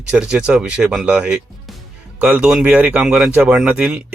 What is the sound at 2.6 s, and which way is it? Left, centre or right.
Speech, right.